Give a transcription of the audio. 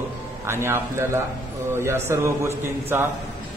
आणि आपल्याला या सर्व गोष्टींचा.